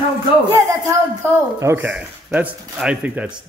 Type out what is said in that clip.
How it goes. Yeah, that's how it goes. Okay, I think that's